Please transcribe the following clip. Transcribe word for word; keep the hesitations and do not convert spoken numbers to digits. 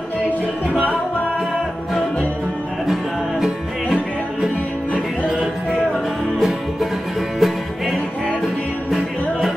She'll be my wife, we'll live a happy life in a cabin in the hills of Caroline. In a cabin in the hills of